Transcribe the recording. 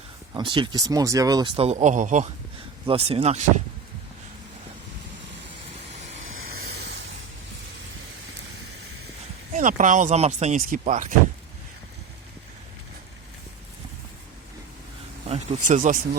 Там стільки смуг з'явилось, стало ого-го, зовсім інакше. І направо за Мартинівський парк. Тут все зовсім.